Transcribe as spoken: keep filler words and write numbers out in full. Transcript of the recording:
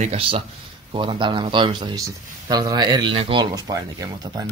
Amerikassa. Kuvataan täällä nämä toimistohissit. Täällä on tällainen erillinen kolmospainike, mutta pain.